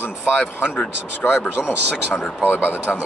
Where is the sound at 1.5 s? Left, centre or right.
Left.